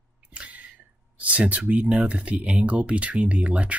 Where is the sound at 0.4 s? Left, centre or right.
Right.